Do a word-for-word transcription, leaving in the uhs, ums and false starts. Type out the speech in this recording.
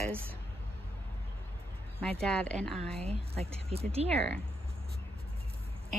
My dad and I like to feed the deer.